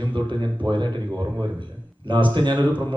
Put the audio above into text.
തൊട്ട് ഞാൻ പോയതായിട്ട് എനിക്ക് ഓർമ്മ വരുന്നില്ല. ലാസ്റ്റ് ഞാനൊരു പ്രൊമോ.